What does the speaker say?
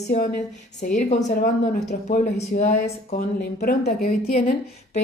Seguir conservando nuestros pueblos y ciudades con la impronta que hoy tienen.